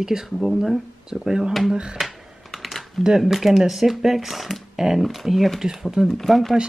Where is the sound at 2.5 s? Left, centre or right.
Centre.